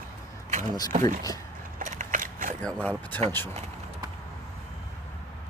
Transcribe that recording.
On this creek. I got a lot of potential.